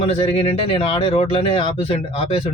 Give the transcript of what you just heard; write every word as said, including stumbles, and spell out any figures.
జరిగిందంటే నేను ఆడే రోడ్లోనే ఆపేసి ఆపేసి.